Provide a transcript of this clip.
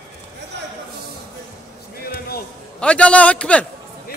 Ajde, Allahu Ekber!